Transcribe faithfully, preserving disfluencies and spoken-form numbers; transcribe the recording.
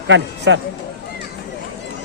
కానీ సార్.